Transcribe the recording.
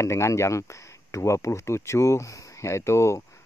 Dengan yang 27 yaitu.